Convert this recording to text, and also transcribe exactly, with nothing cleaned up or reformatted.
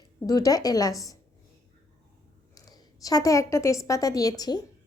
দুটা এলাচ, সাথে একটা তেজপাতা দিয়েছি।